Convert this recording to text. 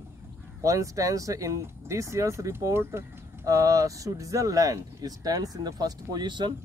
For instance, in this year's report, Switzerland stands in the first position.